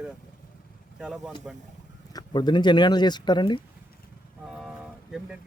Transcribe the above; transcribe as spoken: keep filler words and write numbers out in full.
చాలా బాగుంది బండి. పొద్దు నుంచి ఎన్ని గంటలు చేస్తుంటారండి? ఆ, ఎనిమిదింటి.